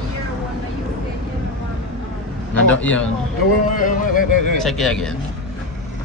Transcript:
No, don't, yeah. No, wait, wait, wait, wait, wait. Check it again.